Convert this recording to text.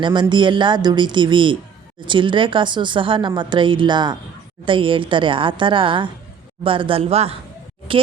ಮನೆ ಮಂದಿಯೆಲ್ಲ ದುಡಿತೀವಿ, ಚಿಲ್ಲರೆ ಕಾಸು ಸಹ ನಮ್ಮ ಹತ್ರ ಇಲ್ಲ ಅಂತ ಹೇಳ್ತಾರೆ. ಆ ಥರ ಬಾರ್ದಲ್ವಾ?